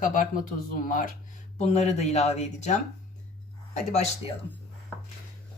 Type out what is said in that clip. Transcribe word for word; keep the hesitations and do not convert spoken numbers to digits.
Kabartma tozum var. Bunları da ilave edeceğim. Hadi başlayalım.